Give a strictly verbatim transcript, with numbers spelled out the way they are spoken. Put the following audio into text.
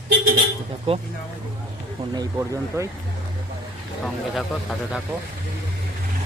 দেখতে থাকো। এখন এই পর্যন্তই, সঙ্গে থাকো, সাথে থাকো।